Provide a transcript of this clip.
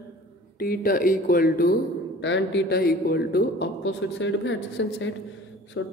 Theta equal to, tan theta equal to opposite side by adjacent side. So.